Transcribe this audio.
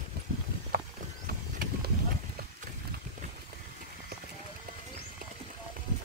(no speech)